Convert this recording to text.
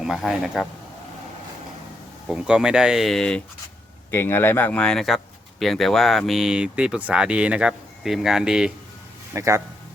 มาให้นะครับ ผมก็ไม่ได้ เก่งอะไรมากมายนะครับ เพียงแต่ว่ามีที่ปรึกษาดีนะครับ ทีมงานดี นะครับ